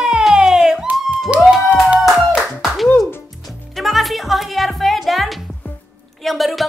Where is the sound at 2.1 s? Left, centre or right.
Centre.